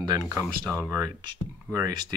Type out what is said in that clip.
And then comes down very, very steep.